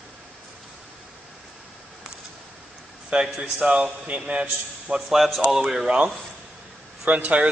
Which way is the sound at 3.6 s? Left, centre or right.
Right.